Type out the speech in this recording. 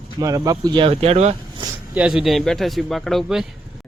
મારા બાપુજી આવે તેડવા, ત્યાં સુધી અહીં બેઠા છીએ બાકડા ઉપર.